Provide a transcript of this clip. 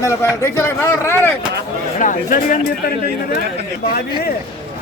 సరిగా తీస్తారంటే బాబీ.